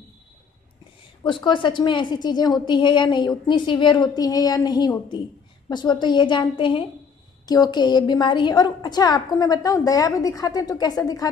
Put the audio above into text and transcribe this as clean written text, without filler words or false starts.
उसको सच में ऐसी चीज़ें होती है या नहीं, उतनी सीवियर होती है या नहीं होती। बस वो तो ये जानते हैं कि ओके ये बीमारी है। और अच्छा आपको मैं बताऊं, दया भी दिखाते हैं तो कैसा दिखाते।